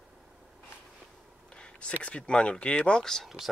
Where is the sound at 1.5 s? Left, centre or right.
Left.